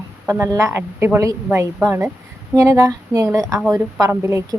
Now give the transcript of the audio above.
അപ്പം നല്ല അടിപൊളി വൈബാണ്. ഇങ്ങനെ ഇതാ ഞങ്ങൾ ആ ഒരു പറമ്പിലേക്ക്.